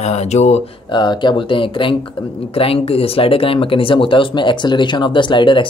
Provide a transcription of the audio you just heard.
जो क्या बोलते हैं crank slider crank mechanism होता है, उसमें acceleration of the slider.